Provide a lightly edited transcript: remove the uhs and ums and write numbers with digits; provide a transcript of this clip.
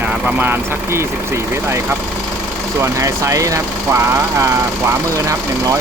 ประมาณสัก 24 PSI ครับ ส่วน high side นะครับขวามือนะครับ